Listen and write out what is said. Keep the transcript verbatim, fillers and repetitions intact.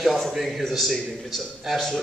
Y'all for being here this evening. It's an absolute.